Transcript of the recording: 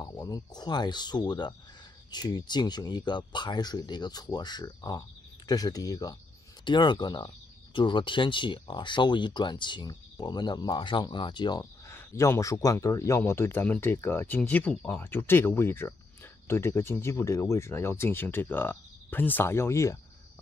我们快速的去进行一个排水的一个措施啊，这是第一个。第二个呢，就是说天气啊稍微一转晴，我们呢马上啊就要么是灌根，要么对咱们这个茎基部啊，就这个位置，对这个茎基部这个位置呢，要进行这个喷洒药液。